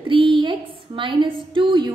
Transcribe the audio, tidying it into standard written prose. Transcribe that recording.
3x minus 2.